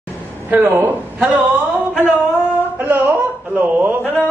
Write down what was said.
Hello. ฮัลโหล ฮัลโหล ฮัลโหล ฮัลโหล ฮัลโหล.